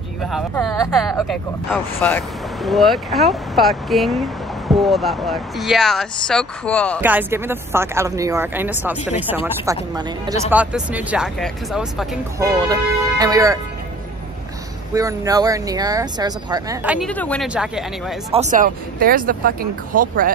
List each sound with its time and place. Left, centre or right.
0.2 s speech: centre
7.0 s speech: centre
12.4 s speech: centre
15.0 s speech: centre
17.1 s speech: centre
18.3 s speech: right